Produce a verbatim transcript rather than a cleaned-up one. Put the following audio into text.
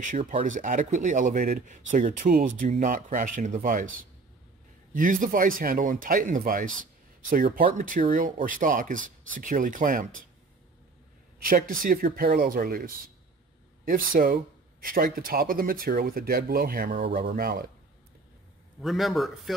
Sure your part is adequately elevated so your tools do not crash into the vise. Use the vise handle and tighten the vise so your part material or stock is securely clamped. Check to see if your parallels are loose. If so, strike the top of the material with a dead blow hammer or rubber mallet. Remember,